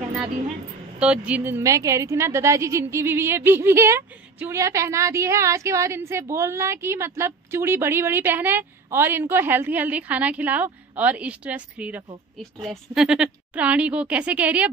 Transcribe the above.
पहना दी है। तो जिन मैं कह रही थी ना दादाजी जिनकी भी ये बीवी है चूड़ियां पहना दी है, आज के बाद इनसे बोलना कि मतलब चूड़ी बड़ी बड़ी पहने और इनको हेल्थी हेल्थी खाना खिलाओ और स्ट्रेस फ्री रखो। स्ट्रेस प्राणी को कैसे कह रही है।